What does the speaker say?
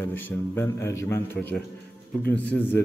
Kardeşlerim, ben Ercüment Hoca. Bugün sizlere